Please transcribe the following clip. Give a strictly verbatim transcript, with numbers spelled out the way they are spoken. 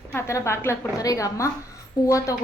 ಆ ಥರ ಬಾಗ್ಲಾಕ್ಬಿಡ್ತಾರೆ. ಈಗ ಅಮ್ಮ ಹೂವು ತಗೊ.